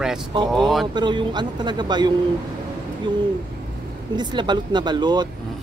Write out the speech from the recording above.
Press con. Oo, pero yung ano talaga ba, yung hindi sila balot na balot.